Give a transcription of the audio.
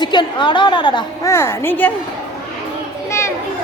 Chicken. ஆடாடாடா. நீங்கள்?